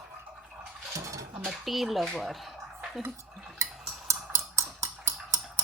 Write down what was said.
I'm a tea lover.